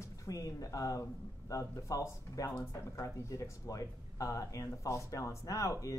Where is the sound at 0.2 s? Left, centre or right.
Left.